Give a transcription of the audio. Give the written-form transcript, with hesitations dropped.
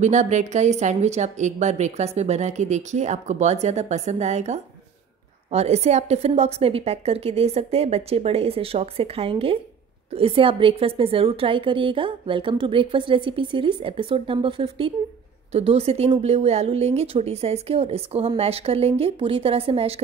बिना ब्रेड का ये सैंडविच आप एक बार ब्रेकफास्ट में बना के देखिए, आपको बहुत ज़्यादा पसंद आएगा। और इसे आप टिफ़िन बॉक्स में भी पैक करके दे सकते हैं, बच्चे बड़े इसे शौक से खाएंगे। तो इसे आप ब्रेकफास्ट में ज़रूर ट्राई करिएगा। Welcome to breakfast recipe series episode number 15। तो 2 से 3 उबले हुए आलू लेंगे छोटी साइज़ के और इसको हम मैश कर लेंगे, पूरी तरह से मैश।